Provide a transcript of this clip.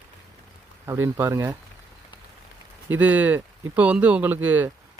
அப்படின்னு பாருங்கள். இது இப்போ வந்து உங்களுக்கு.